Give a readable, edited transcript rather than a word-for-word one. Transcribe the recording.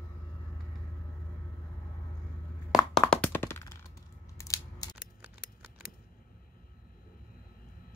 (no speech)